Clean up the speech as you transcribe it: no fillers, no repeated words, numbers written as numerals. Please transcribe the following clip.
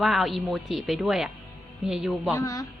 ว่าเอาอีโมจิไปด้วยอ่ะเมียยูบอก นะคะ